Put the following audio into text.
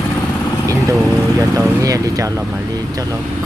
Ib ntus yuav tau nyiaj li cas los mam li coj los.